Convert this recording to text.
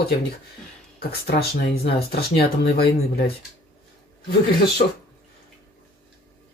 Я в них как страшно, я не знаю, страшнее атомной войны, блядь. Выгляжу.